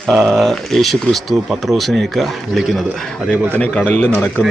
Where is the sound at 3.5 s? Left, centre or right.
Centre.